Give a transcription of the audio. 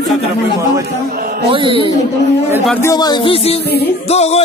Nosotros fuimos de vuelta. Hoy el partido más difícil, dos goles.